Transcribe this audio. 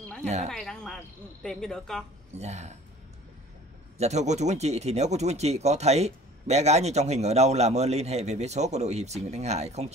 Mới ngày tới đây đang mà tìm cho được con. Dạ. Dạ thưa cô chú anh chị, thì nếu cô chú anh chị có thấy bé gái như trong hình ở đâu làm ơn liên hệ về với số của đội hiệp sĩ Nguyễn Thanh Hải.